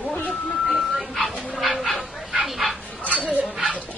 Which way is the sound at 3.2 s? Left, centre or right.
Right.